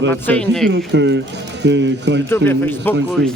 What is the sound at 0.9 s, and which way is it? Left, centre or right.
Speech, right.